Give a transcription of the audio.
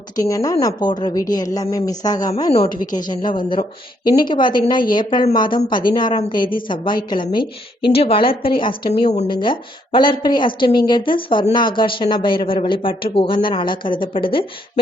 கொடுத்துட்டிங்கன்னா நான் போடுற வீடியோ எல்லாமே மிஸ் ஆகாமல் நோட்டிஃபிகேஷனில் வந்துடும். இன்றைக்கி பார்த்தீங்கன்னா ஏப்ரல் மாதம் 16ஆம் தேதி செவ்வாய்க்கிழமை. இன்று வளர்பிறை அஷ்டமியும் உண்டுங்க. வளர்பிறை அஷ்டமிங்கிறது ஸ்வர்ண ஆகர்ஷண பைரவர் வழிபாட்டுக்கு உகந்த நாளாக கருதப்படுது.